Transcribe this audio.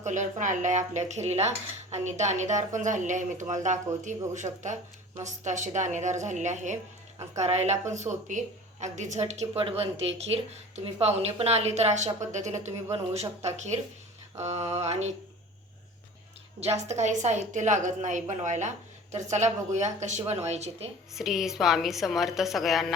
Colour पण आला आहे आपल्या खिरीला आणि दाणेदार पण झालेले आहे. मी तुम्हाला दाखवते, बघू शकता मस्त अशी दाणेदार झालेली आहे आणि करायला पण सोपी, अगदी झटकीपट बनते खीर. तुम्ही पाहुणे पण आले तर अशा पद्धतीने तुम्ही बनवू शकता खीर आणि जास्त काही साहित्य लागत नाही बनवायला. तर चला बघूया कशी बनवायची ते. श्री स्वामी समर्थ सगळ्यांना.